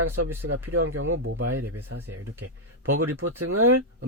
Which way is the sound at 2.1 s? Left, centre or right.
Right.